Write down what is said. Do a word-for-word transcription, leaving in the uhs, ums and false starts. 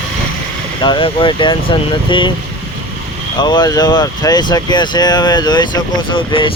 હવે કોઈ ટેન્શન નથી, અવર જવર થઈ શકે છે. હવે જોઈ શકો છો બે.